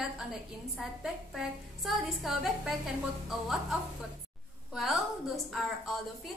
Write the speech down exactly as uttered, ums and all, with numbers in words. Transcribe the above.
On the inside backpack. So this K O backpack can put a lot of food. Well, those are all the features.